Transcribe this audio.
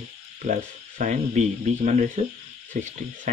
Plus sin B, B কিমান ধৰিছোঁ? 60।